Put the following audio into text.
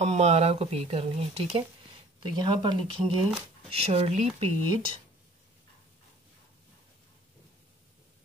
अम्मारा को पे करनी है, ठीक है। तो यहाँ पर लिखेंगे शर्ली पेड।